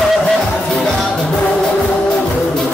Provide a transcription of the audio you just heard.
Hands, you got the whole world.